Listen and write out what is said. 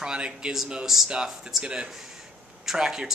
Gizmo stuff that's going to track your